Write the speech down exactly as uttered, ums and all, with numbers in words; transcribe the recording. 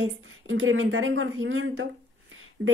Es incrementar en conocimiento.